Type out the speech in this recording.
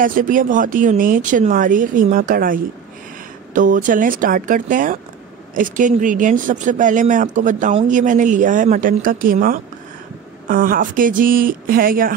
Recipe है बहुत ही unique, Shinwari कीमा कढ़ाई। तो चलें स्टार्ट करते हैं। इसके इंग्रेडिएंट्स सबसे पहले मैं आपको बताऊं, ये मैंने लिया है मटन का कीमा, हाफ KG है या।